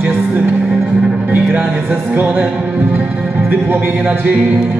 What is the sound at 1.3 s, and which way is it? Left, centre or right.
Music, right.